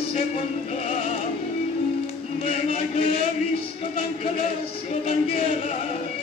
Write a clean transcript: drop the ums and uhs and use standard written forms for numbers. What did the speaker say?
Κοντά μου, με μαγεύεις κι όταν κλαις κι όταν γελάς.